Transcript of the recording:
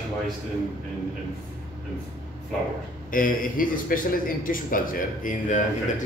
Specialized in flowers. He's specialized in tissue culture in the